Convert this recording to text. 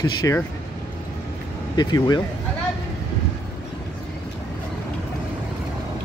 Cachere, if you will.